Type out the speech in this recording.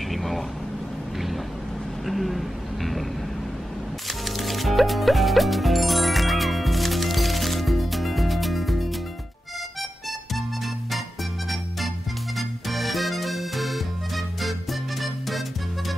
今はみんな。うん。うん。